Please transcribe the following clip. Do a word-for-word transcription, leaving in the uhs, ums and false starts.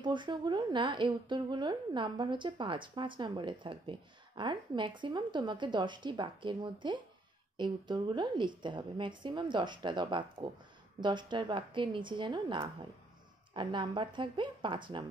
প্রশ্নগুলোর না, এই উত্তরগুলোর নাম্বার হচ্ছে পাঁচ, পাঁচ নাম্বারে থাকবে। আর ম্যাক্সিমাম তোমাকে দশটি বাক্যের মধ্যে এই উত্তরগুলো লিখতে হবে। ম্যাক্সিমাম দশটা বাক্য, দশটার বাক্যের নিচে যেন না হয়। আর নাম্বার থাকবে পাঁচ নাম্বার।